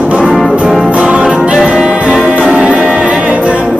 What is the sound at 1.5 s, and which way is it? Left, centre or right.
Music, centre.